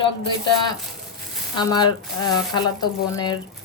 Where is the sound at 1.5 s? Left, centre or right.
Centre.